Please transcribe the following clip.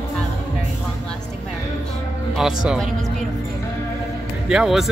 Have a very long-lasting marriage. Awesome. The wedding was beautiful. Yeah, was